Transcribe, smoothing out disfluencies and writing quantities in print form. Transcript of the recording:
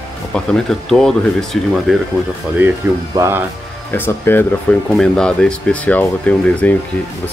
O apartamento é todo revestido de madeira, como eu já falei, aqui um bar. Essa pedra foi encomendada, é especial, tem um desenho que você